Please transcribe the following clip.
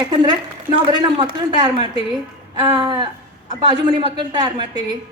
ಯಾಕಂದ್ರೆ ನಾವು ಬರೀ ನಮ್ಮ ಮಕ್ಕಳನ್ನ ತಯಾರು ಮಾಡ್ತೀವಿ, ಬಾಜು ಮನೆ ಮಕ್ಕಳನ್ನ ತಯಾರು ಮಾಡ್ತೀವಿ.